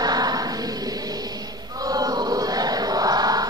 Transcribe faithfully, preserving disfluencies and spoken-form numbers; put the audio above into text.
ပုဂ္ဂိုလ်တ attva။